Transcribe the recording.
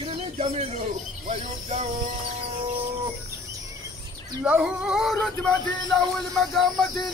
الجميل ويبدأ له رتبتي له المقامة.